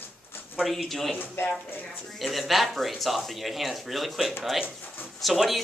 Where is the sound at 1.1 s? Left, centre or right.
Left.